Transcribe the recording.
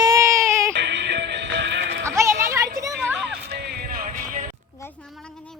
അപ്പൊ എല്ലാരും അടിച്ചിട്ട് പോ. Guys, നമ്മളങ്ങനെ.